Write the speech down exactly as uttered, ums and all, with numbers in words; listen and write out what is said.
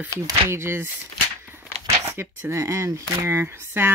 A few pages. Skip to the end here. Sound.